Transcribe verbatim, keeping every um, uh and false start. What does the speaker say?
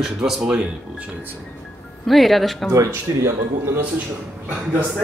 Два с половиной получается. Ну и рядышком. Два и четыре я могу на носочках достать.